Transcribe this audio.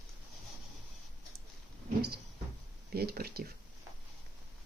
Ось 5 портів.